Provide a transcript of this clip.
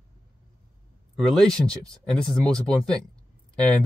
Relationships. And this is the most important thing. And